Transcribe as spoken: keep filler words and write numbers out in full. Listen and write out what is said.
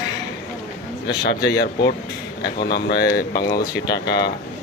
এটা Sharjah airport. এখন আমরা বাংলাদেশি টাকা।